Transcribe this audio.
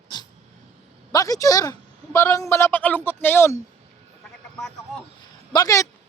Bakit, sir? Parang malapakalungkot ngayon. Masakit ang bato ko. Bakit?